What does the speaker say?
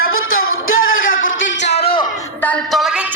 ప్రభుత్వ ఉద్యోగులుగా గుర్తించారు. దాన్ని తొలగించి.